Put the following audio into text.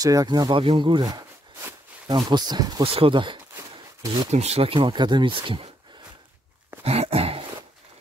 Jak na Babią Górę. Tam po schodach żółtym szlakiem akademickim.